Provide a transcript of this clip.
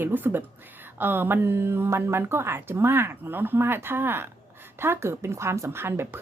รู้สึกแบบ มันก็อาจจะมากเนาะมากถ้าเกิดเป็นความสัมพันธ์แบบ